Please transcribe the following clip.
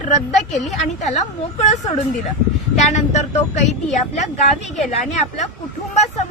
रद्द केली आणि त्याला मोकळं सोडून दिलं. त्यानंतर तो कैदी आपल्या गावी गेला आणि आपल्या कुटुंबासमोर.